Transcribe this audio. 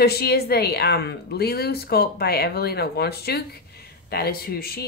So she is the Lilu sculpt by Evelina Wanchuk. That is who she